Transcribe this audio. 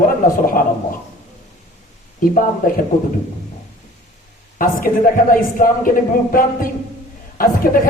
বলেন না সুবহানাল্লাহ। ইমান দেখেন কতটুকু। আজকে যে দেখা যায় ইসলামকে নিয়ে বিভ্রান্তি, আজকে দেখা।